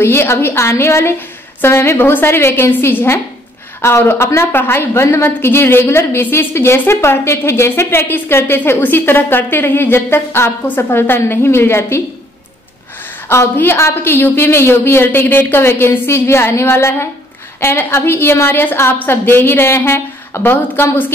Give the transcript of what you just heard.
ये अभी आने वाले समय में बहुत सारी वैकेंसीज हैं और अपना पढ़ाई बंद मत कीजिए। रेगुलर बेसिस पे जैसे पढ़ते थे, जैसे प्रैक्टिस करते थे, उसी तरह करते रहिए जब तक आपको सफलता नहीं मिल जाती। अभी आपके यूपी में UP LT grade का वैकेंसी भी आने वाला है एंड अभी EMRS आप सब दे ही रहे हैं, बहुत कम उसके।